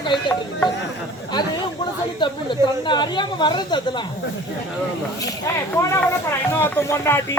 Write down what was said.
கை தட்டுறீங்க. அது உங்களை சொல்லி தப்பு இல்லை, தன்னை அறியாம வர்றது அதெல்லாம். ஏய், போடா உள்ள போடா. இன்னொருத்த பொண்டாட்டி.